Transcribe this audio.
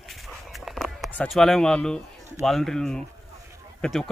సచివాలయం వాళ్ళు వాలంటీర్లను ప్రతి ఒక్క.